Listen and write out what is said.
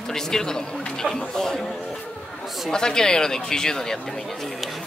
取り付けることもできます。まあ、さっきの色で90度でやってもいいんですけど。